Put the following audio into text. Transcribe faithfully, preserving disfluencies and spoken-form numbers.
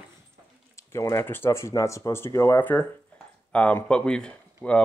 Going after stuff she's not supposed to go after. Um, but we've uh,